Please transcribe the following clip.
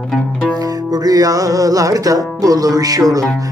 Rüyalarda buluşuruz.